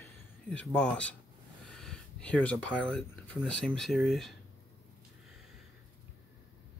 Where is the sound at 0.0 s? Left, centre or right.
Centre.